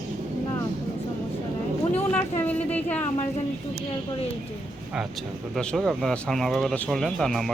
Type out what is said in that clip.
না, কোনো সমস্যা নাই। উনি ওনার ফ্যামিলি দেখে আমার যেন একটু কেয়ার করে, এইটাই। আচ্ছা, তো দর্শক, আপনারা সালমা আপার কথা শুনলেন, তার নাম্বার।